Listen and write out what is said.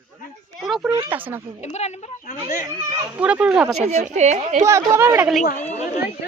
পুরোপুরি উঠতাছে না ফুবু, পুরোপুরি উঠা পাচ্ছে। তুই আবার উঠা গেলি।